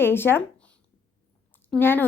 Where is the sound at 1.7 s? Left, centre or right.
Left.